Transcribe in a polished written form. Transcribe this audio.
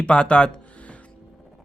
पाहतात.